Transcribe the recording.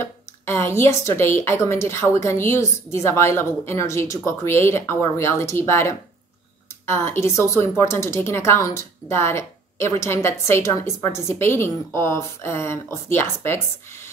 Yesterday, I commented how we can use this available energy to co-create our reality, but it is also important to take into account that every time that Saturn is participating of the aspects,